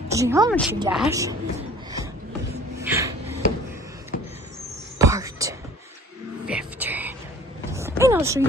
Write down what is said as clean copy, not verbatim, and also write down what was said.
Geometry Dash Part 15. And I'll show you.